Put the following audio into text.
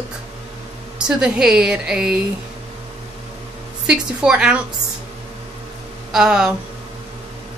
To the head a 64 ounce.